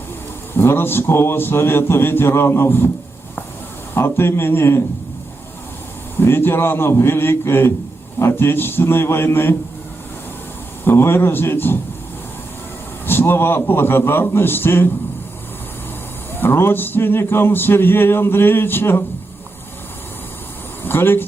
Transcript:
Городского совета ветеранов, от имени ветеранов Великой Отечественной войны выразить слова благодарности родственникам Сергея Андреевича, коллективу.